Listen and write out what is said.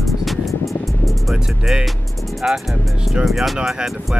But today, I have been struggling. Y'all know I had the flat.